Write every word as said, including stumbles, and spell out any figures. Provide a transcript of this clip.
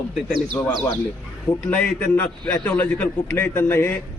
ते त्यांनी वा- वारले. कुठलाही त्यांना पॅथॉलॉजिकल, कुठलाही त्यांना हे.